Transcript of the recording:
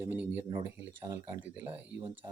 ಜಮೀನಿಗೆ ನೀರು ನೋಡಿ, ಇಲ್ಲಿ ಚಾನಲ್ ಕಾಣ್ತಿದ್ದಿಲ್ಲ, ಈ ಒಂದು.